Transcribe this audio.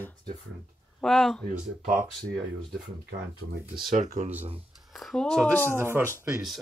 Different. Wow. I used epoxy. I used different kind to make the circles and cool. So this is the first piece.